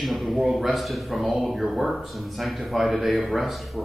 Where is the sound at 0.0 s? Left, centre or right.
Centre.